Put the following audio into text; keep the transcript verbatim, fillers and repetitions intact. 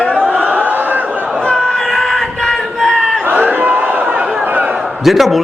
যেটা।